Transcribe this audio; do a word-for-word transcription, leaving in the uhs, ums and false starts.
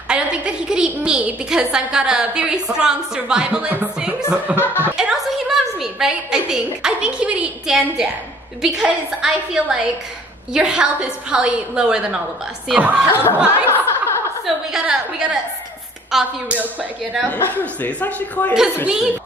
I don't think that he could eat me because I've got a very strong survival instinct. And also he loves me, right? I think. I think he would eat Dan Dan because I feel like your health is probably lower than all of us, you know, health-wise. So we gotta, we gotta off you real quick, you know? Interesting. It's actually quite Because we interesting.